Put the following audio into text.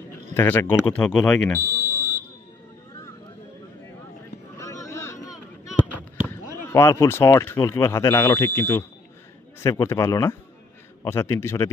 দেখা যাক গোল কোথাও গোল হয় কিনা। Powerful shot, goalkeeper হাতে লাগালো ঠিক, কিন্তু সেভ করতে পারলো না। অর্থাৎ তিনটি শটে।